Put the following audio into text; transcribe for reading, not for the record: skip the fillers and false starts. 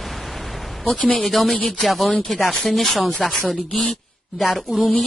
حکم اعدام یک جوان که در سن 16 سالگی در ارومیه.